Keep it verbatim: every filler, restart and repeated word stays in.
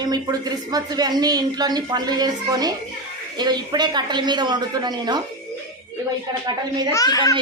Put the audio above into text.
మేము ఇప్పుడు క్రిస్మస్ అన్ని ఇంట్లో అన్ని పనులు చేసుకొని ఇక ఇప్పుడే కట్టెల మీద వండుతున్నా నేను. ఇగో ఇక్కడ కట్టెల మీద చికెన్.